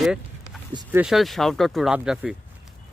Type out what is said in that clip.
Special shout out to Raad Rafi.